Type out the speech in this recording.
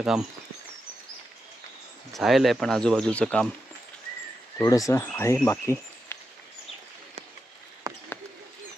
काम झालेलं आहे, पण आजूबाजूचं काम थोडंसं आहे बाकी.